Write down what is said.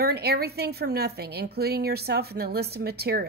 Learn everything from nothing, including yourself and the list of material.